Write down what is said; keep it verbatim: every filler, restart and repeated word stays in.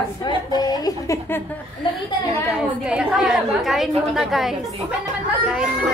Birthday. Nakita na Yan, guys. Kaya ayan, kain muna guys. Kain muna.